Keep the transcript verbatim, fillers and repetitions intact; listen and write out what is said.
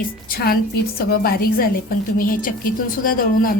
छान पीठ सगळं बारीक झाले, पण तुम्ही हे चक्कीतून सुद्धा दळून आणू.